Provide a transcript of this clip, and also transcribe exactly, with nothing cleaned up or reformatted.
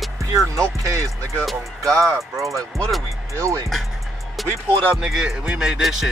Pure no K's, nigga. On God, bro. Like, what are we doing? We pulled up, nigga, and we made this shit.